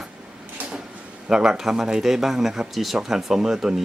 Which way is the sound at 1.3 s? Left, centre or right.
Centre.